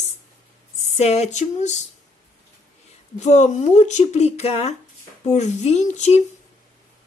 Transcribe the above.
Sétimos, vou multiplicar por 20.